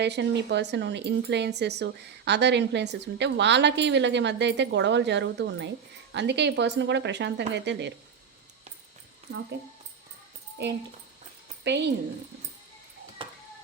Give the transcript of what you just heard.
మీ person influences, other influences ఉంటే వాళ్ళకి వీళ్ళకి మధ్య అయితే గొడవలు జరుగుతూ ఉన్నాయి. అందుకే ఈ పర్సన్ కూడా ప్రశాంతంగా అయితే లేరు. ఓకే, ఏంటి పెయిన్?